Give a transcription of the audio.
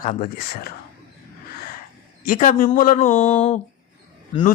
అందజేశారు. ఇక మిమ్ములను.